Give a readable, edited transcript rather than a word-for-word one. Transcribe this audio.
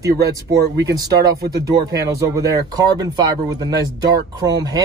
Red Sport. We can start off with the door panels over there, carbon fiber with a nice dark chrome.